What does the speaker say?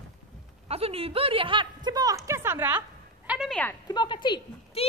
Alltså nu börjar han. Tillbaka Sandra! Ännu mer! Tillbaka till.